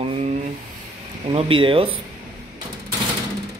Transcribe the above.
Unos videos.